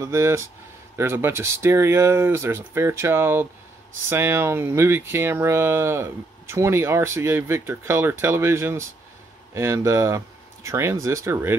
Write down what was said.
To this. There's a bunch of stereos. There's a Fairchild sound movie camera, 20 RCA Victor color televisions, and transistor radio.